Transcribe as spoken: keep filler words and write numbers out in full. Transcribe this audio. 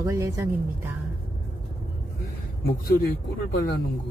먹을 예정입니다. 목소리에 꿀을 발라놓은 거.